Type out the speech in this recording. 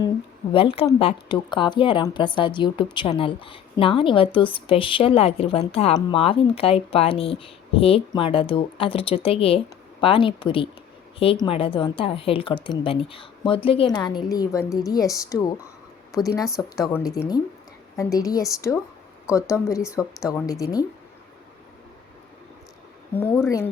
Welcome back to Kavya Ram Prasad YouTube channel. ನಾನಿವತ್ತು special ಆಗಿರುವಂತಹ ಮಾವಿನಕಾಯಿ ಪಾನಿ ಹೇಗೆ ಮಾಡೋದು, ಅದ್ರ ಜೊತೆಗೆ ಪಾನಿಪುರಿ ಹೇಗೆ ಮಾಡೋದು ಅಂತ ಹೇಳ್ಕೊಡ್ತೀನಿ ಬನ್ನಿ. ಮೊದಲಿಗೆ ನಾನಿಲ್ಲಿ ಒಂದು ಇಡಿಯಷ್ಟು ಪುದೀನ ಸೊಪ್ಪು ತೊಗೊಂಡಿದ್ದೀನಿ, ಒಂದು ಇಡಿಯಷ್ಟು ಕೊತ್ತಂಬರಿ ಸೊಪ್ಪು ತೊಗೊಂಡಿದ್ದೀನಿ, 3ರಿಂದ.